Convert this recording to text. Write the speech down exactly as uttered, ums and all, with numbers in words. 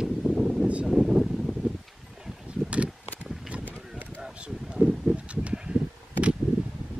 It's uh, yeah, that's right. Absolute power.